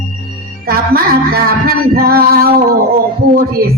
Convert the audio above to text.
กลับมากราบท่านเท้าองค์ผู้ที่